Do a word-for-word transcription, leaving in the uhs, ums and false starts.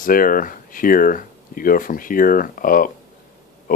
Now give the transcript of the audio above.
There, here, you go from here up.